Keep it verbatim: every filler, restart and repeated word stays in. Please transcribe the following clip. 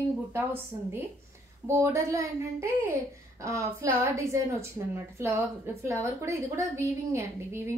బుట్టా వస్తుంది. బోర్డర్లో ఏంటంటే ఫ్లవర్ డిజైన్ వచ్చింది అనమాట. ఫ్లవర్ ఫ్లవర్ కూడా ఇది కూడా వీవింగ్ అండి, వీవింగ్.